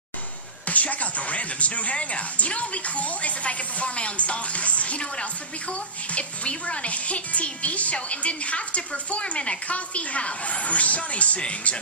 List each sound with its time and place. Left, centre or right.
0.7 s speech: left